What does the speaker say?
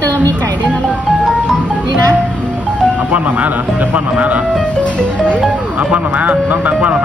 เตอร์มีไก่ด้วยนะลูก นี่นะ เอาป้อนหมาหมาเหรอจะป้อนหมาหมาเหรอ เอาป้อนหมาหมาน้องตังป้อนหมา